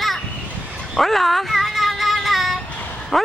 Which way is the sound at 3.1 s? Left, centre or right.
Centre.